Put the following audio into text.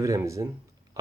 Devremizin.